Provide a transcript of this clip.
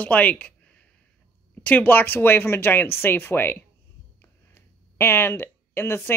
Like 2 blocks away from a giant Safeway. And in the